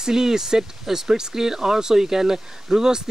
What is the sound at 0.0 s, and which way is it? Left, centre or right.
Speech, centre.